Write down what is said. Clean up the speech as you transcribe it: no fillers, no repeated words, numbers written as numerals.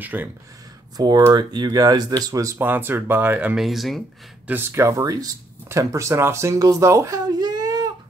Stream for you guys. This was sponsored by Amazing Discoveries. 10% off singles though. Hell yeah!